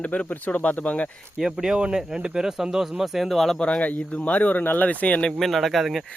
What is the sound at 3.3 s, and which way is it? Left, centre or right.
Speech, centre.